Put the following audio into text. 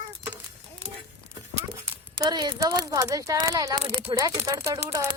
तर हे जवस भाजायच्या टायमाला आहे ना, म्हणजे थोड्या अशी तडतड उडायला.